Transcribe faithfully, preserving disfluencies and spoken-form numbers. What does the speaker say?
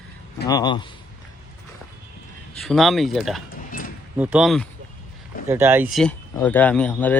Tsunami যেটা নতুন যেটা আইছে, ওটা আমি আপনাদের।